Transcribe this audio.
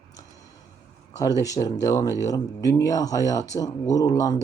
Kardeşlerim, devam ediyorum. Dünya hayatı gururlandırır.